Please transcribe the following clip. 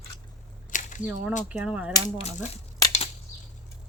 ഇനി ഓണമൊക്കെയാണ് വളരാൻ പോണത്.